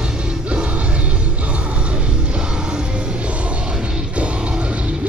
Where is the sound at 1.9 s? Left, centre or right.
Right.